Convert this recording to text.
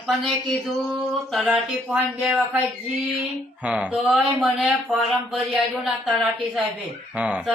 મને કીધું તલાટી પોઈન્ટ બે વખત જી. તોય મને ફોર્મ ભરી આલ્યું ના તલાટી સાહેબે.